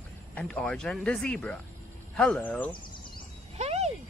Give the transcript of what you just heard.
And Arjun the zebra. Hello. Hey!